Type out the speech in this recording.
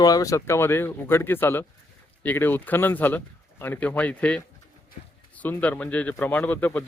16व्या शतकामध्ये उघडकीस आलं, इकडे उत्खनन झालं आणि तेव्हा इथे सुंदर म्हणजे जे प्रमाणबद्ध पद्धती.